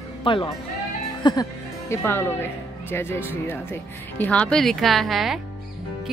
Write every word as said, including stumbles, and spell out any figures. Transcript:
पढ़ लो आप। ये पागल हो गए। जय जय श्री राधे। यहाँ पे लिखा है।